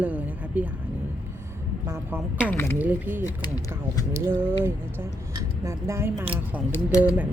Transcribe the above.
เลยนะคะพี่หานี่ มาพร้อมกล่องแบบนี้เลยพี่กล่องเก่าแบบนี้เลยนะจ๊ะ นัดได้มาของเดิมๆแบบ